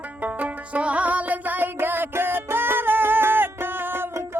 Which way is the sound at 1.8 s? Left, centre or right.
Right.